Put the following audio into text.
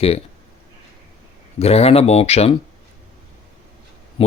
கிரகண மோக்ஷம்.